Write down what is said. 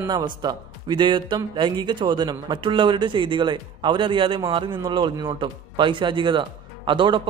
എന്ന അവസ്ഥ, വിധേയത്വം, ലൈംഗിക ചോദനം, മറ്റുള്ളവരുടെ ചെയ്തികളെ അവരറിയാതെ മാറി നിന്നുള്ള ഒളിഞ്ഞുനോട്ടം, പൈശാചികത, അതോടൊപ്പം.